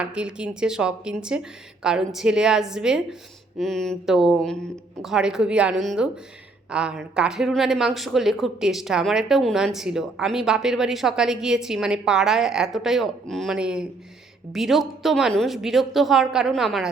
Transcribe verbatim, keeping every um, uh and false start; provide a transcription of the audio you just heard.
নারকেল কিনছে, সব কিনছে, কারণ ছেলে আসবে। তো ঘরে খুবই আনন্দ। আর কাঠের উনানে মাংস করলে খুব টেস্ট হয়। আমার একটা উনান ছিল, আমি বাপের বাড়ি সকালে গিয়েছি, মানে পাড়ায় এতটাই মানে বিরক্ত মানুষ, বিরক্ত হওয়ার কারণ আমার।